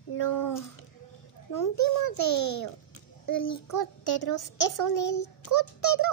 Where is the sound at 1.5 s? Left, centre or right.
Left.